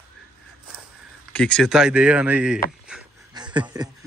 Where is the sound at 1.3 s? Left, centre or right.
Centre.